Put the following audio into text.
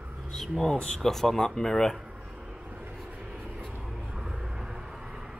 Small scuff on that mirror.